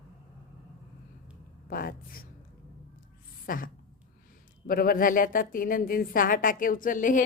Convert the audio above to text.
5, 6 बरोबर झाले. आता 3 आणि 3 6 टाके उचलले हे.